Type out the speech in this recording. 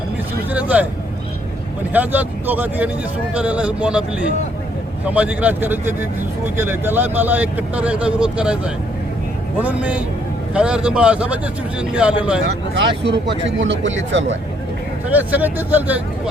आणि मी शिवसेनेचा आहे, पण ह्या ज्या दोघा तिघांनी जी सुरू केलेलं आहे मोनोपली, सामाजिक राजकारण जे सुरू केलं आहे, त्याला मला एक कट्टर एकदा विरोध करायचा आहे. म्हणून मी खऱ्या अर्थानं बाळासाहेबांच्या शिवसेनेत मी आलेलो आहे. काय स्वरूपाची मोनोपोली चालू आहे? सगळे सगळे तेच चालतंय.